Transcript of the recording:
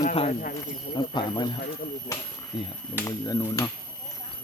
ข้างๆทางขวามานะครับ นี่ครับลุงก็อยู่ด้านนู้นเนาะ